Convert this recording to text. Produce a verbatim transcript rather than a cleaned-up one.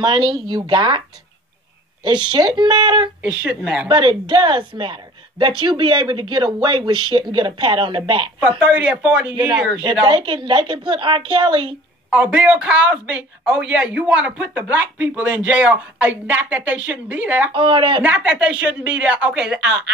Money you got. It shouldn't matter. It shouldn't matter. But it does matter that you be able to get away with shit and get a pat on the back. For thirty or forty You know, if years, you know. They can, they can put R. Kelly. Or Bill Cosby. Oh, yeah, you want to put the black people in jail. Uh, not that they shouldn't be there. Or that. Not that they shouldn't be there. Okay, uh,